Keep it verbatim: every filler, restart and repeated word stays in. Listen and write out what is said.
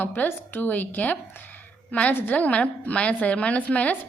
Plus two i cap minus வச்சுட்டாங்க minus minus ஆயிரும் minus minus.